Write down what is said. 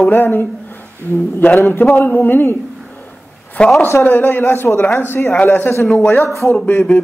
الخولاني يعني من كبار المؤمنين، فأرسل إليه الأسود العنسي على أساس أنه هو يكفر.